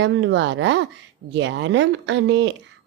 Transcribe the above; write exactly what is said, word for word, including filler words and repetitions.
ద్వారా జ్ఞానం అనే.